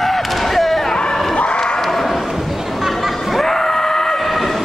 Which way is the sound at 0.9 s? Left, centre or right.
Centre.